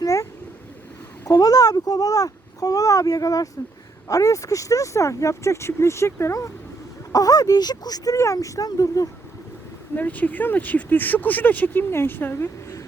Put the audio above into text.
Ne? Kovala abi kovala. Kovala abi yakalarsın. Araya sıkıştırırsa yapacak, çiftleşecekler ama. Aha, değişik kuş türü gelmiş lan, dur dur. Bunları çekiyorum da çifti. Şu kuşu da çekeyim gençler bir.